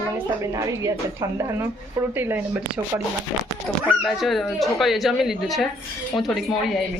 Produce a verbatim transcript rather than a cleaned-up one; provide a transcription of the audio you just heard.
મનીષાબેન આવી ગયા છે ઠંડાનું ફ્રૂટી લઈને બધી છોકરીઓ માટે. તો ફઈ બાજુ છોકરીએ જમી લીધું છે, હું થોડીક મોડી આવી.